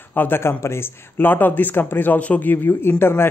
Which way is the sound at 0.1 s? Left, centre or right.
Left.